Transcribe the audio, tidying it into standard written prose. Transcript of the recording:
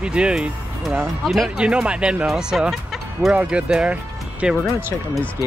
If you do, you know my Venmo, so we're all good there. Okay, we're going to check on these gates.